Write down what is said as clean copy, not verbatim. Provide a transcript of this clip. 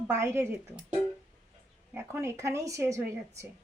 বাইরে যেত, এখন এখানেই শেষ হয়ে যাচ্ছে।